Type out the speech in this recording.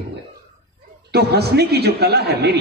तो हंसने की जो कला है मेरी।